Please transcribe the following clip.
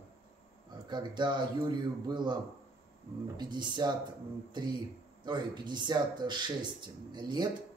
Когда Юрию было 56 лет.